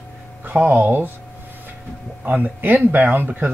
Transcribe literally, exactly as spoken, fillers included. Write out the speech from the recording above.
Calls. On the inbound, because